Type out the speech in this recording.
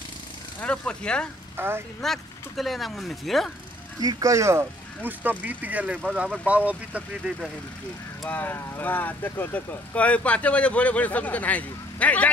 अरे पथिया नाक तू केले ना मुन्ने छी की कहियो उस त बीत गेलै, बस हमर बाप अभी तक नहीं दे रहल के। वाह वाह, देखो देखो कहे 5 बजे भोरे भोरे सब के नहाय छी।